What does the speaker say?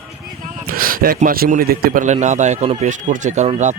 এক মাসিমণি দেখতে পারলেন আদা এখনো পেস্ট করছে, কারণ রাত।